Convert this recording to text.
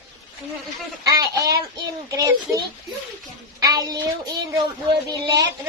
I am in grade 6. I live in Romdua village.